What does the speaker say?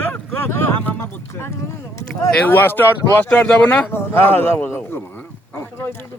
এই watch tower যাবো না? হ্যাঁ, যাবো যাবো।